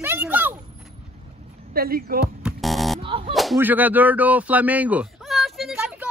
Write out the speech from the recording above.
Beligol. O jogador do Flamengo.